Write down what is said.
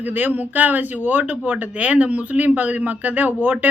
இருக்குது. முக்கால்வாசி ஓட்டு போட்டதே இந்த முஸ்லீம் பகுதி மக்கள் தான் ஓட்டே.